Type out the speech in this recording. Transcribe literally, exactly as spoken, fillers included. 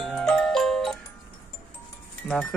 Narxi.